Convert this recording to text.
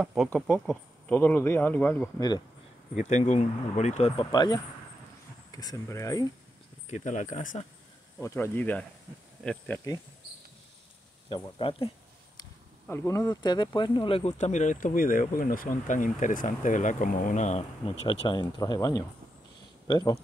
Poco a poco, todos los días algo, algo. Mire, aquí tengo un arbolito de papaya que sembré ahí, cerquita de la casa. Otro allí de este aquí, de aguacate. Algunos de ustedes pues no les gusta mirar estos videos porque no son tan interesantes, ¿verdad? Como una muchacha en traje de baño. Pero